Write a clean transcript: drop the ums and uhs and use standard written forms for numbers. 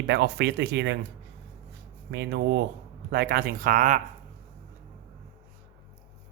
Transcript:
Back Office อีกทีหนึ่ง เมนูรายการสินค้า